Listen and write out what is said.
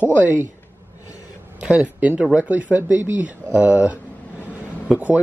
Koi kind of indirectly fed baby. McCoy.